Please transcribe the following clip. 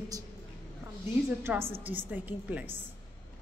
From these atrocities taking place.